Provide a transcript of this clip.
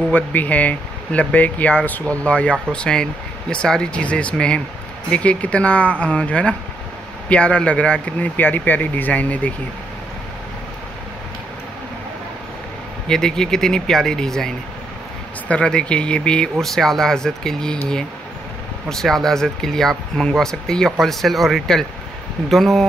नबूवत भी है, लब्बैक या रसूल अल्लाह या हुसैन, ये सारी चीज़ें इसमें हैं। देखिए कितना जो है ना प्यारा लग रहा है, कितनी प्यारी प्यारी डिज़ाइन है। देखिए ये देखिए कितनी प्यारी डिज़ाइन है। इस तरह देखिए ये भी उर्स आला हज़रत के लिए ही है, उर्स आला हज़रत के लिए आप मंगवा सकते हैं। ये होलसेल और रिटेल दोनों।